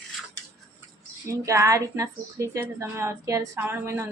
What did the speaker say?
કેમ કે આ રીતના સુખડી છે તો તમે અત્યારે શ્રાવણ મહિનો.